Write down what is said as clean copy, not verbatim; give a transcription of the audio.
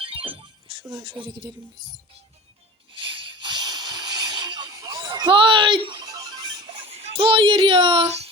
Şuradan şöyle gidelim biz. Hayır. Hayır ya.